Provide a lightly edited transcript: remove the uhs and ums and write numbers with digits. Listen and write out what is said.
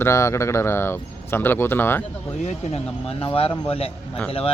అక్కడక్కడ సంతలకు పోతున్నావా? పోయి వచ్చినాం, మొన్న వారం పోలే, మధ్యలో.